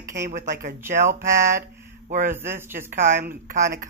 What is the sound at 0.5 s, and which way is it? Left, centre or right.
Speech, right.